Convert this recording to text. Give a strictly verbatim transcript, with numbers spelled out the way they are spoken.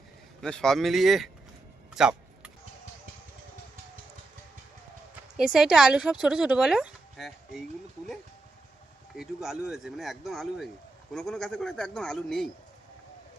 মানে সব মিলিয়ে চাপ। এ সাইডে আলু সব ছোট ছোট বলো। হ্যাঁ, এইগুলো তুলে এইটুকু আলু হয়েছে, মানে একদম আলু হয়নি। কোনো কোনো গাছে করে তো একদম আলু নেই।